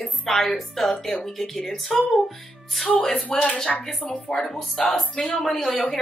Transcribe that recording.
Inspired stuff that we could get into too as well, that y'all can get some affordable stuff. Spend your money on your hair.